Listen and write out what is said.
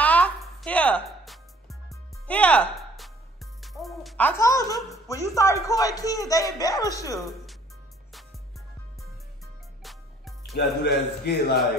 Here. Here. I told you, when you start recording kids, they embarrass you. You gotta do that skit like.